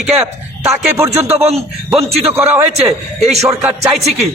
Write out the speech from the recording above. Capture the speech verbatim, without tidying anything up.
Handicap, তাকে পর্যন্ত বঞ্চিত করা হয়েছে। এই সরকার চাইছে কি?